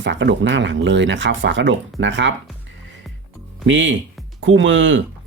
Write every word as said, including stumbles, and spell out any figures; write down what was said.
ฝากระดกหน้าหลังเลยนะครับ ฝากระดกนะครับ มีคู่มือ